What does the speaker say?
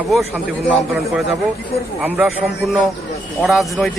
শান্তিপূর্ণ আন্দোলন করে যাব। আমরা সম্পূর্ণ অরাজনৈতিক।